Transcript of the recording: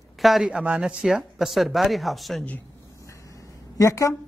کاری ئەمانە چییە بەسەر باری هاوسەنگی؟ یەکەم.